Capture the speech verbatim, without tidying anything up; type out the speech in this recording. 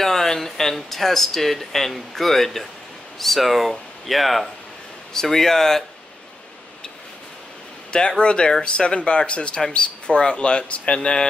Done and tested and good. So yeah. So we got that row there, seven boxes times four outlets, and then